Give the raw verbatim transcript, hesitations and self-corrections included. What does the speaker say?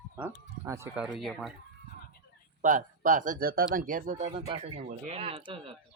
હા. આ છે કારુજી અમારે. પાસ પાછા જતા હતા ને ઘેર જતા હતા ને પાછા કેમ વળે? ઘેર નતો જતો.